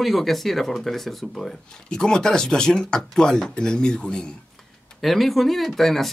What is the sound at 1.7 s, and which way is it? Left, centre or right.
Speech, centre.